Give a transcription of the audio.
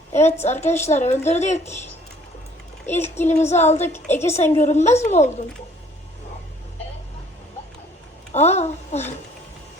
Evet arkadaşlar, öldürdük. İlk killimizi aldık. Ege, sen görünmez mi oldun? Aa.